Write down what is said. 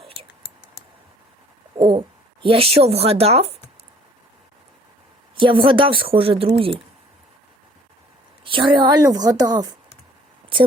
О, я що, вгадав? Я вгадав, схоже, друзі. Я реально вгадав. Це